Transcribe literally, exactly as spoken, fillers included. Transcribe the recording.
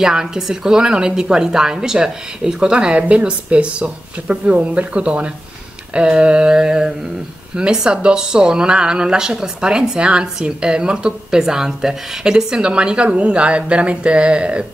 Anche se il cotone non è di qualità, invece il cotone è bello spesso, cioè proprio un bel cotone. Eh, messa addosso non, ha, non lascia trasparenza e anzi è molto pesante, ed essendo a manica lunga è veramente.